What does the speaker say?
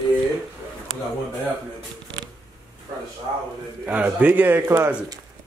Yeah. We got one bathroom in that bitch, bro. Probably shower in that bitch. Got a big ass closet.